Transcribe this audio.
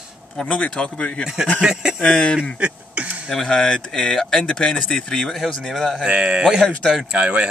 We're not going to talk about it here. Then we had Independence Day 3. What the hell's the name of that thing? White House Down. Aye, White